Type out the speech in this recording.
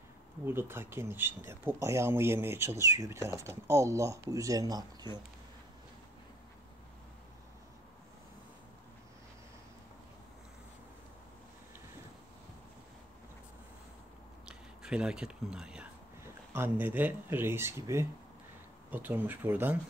Burada takkenin içinde. Bu ayağımı yemeye çalışıyor bir taraftan. Allah, bu üzerine atlıyor. Felaket bunlar ya. Anne de reis gibi oturmuş buradan.